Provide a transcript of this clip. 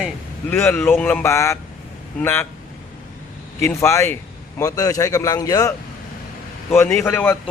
เลื่อนลงลำบาก หนัก กินไฟ มอเตอร์ใช้กำลังเยอะ ตัวนี้เขาเรียกว่า